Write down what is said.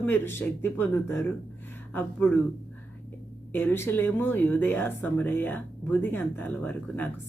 మీరు శక్తి పొందుతారు. అప్పుడు యెరూషలేము, యూదయ, సమరయ, భూదిగంతాల వరకు నాకు